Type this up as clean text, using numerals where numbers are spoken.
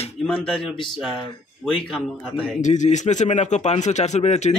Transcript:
ईमानदारी और वही काम आता है। जी जी, इसमें से मैंने आपको 500-400 रुपये चेंज।